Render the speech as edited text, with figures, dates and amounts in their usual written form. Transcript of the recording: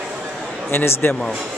In this demo.